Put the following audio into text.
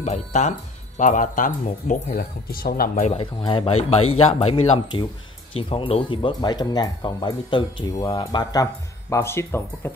78 338 14 hay là 0965 770277, giá 75 triệu. Chuyển khoản đủ thì bớt 700 ngàn, còn 74 triệu 300, bao ship toàn quốc cho.